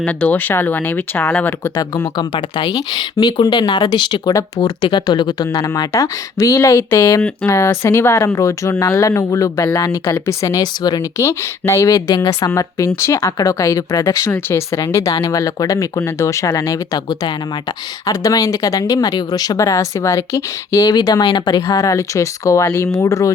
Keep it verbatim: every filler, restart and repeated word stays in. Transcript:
ఉన్న దోషాలు అనేవి చాలా వరకు తగ్గుముఖం పడతాయి. మీకుండే నరదిష్టి కూడా పూర్తిగా తొలగుతుందనమాట. వీలైతే శనివారం రోజు నల్ల నువ్వులు బెల్లాన్ని కలిపి శనేశ్వరునికి నైవేద్యంగా సమర్పించి అక్కడ ఒక ఐదు ప్రదక్షిణలు చేసారండి. దానివల్ల కూడా మీకున్న దోషాలు అనేవి తగ్గుతాయన్నమాట. అర్థమైంది కదండి. మరియు వృషభ రాశి వారికి ఏ విధమైన పరిహారాలు చేసుకోవాలి, మూడు రోజులు.